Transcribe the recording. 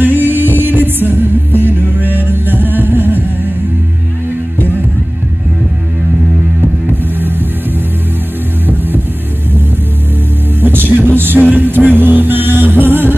It's up in a red light, yeah. With chills shooting through my heart.